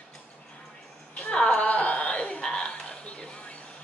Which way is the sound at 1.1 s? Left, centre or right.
Centre.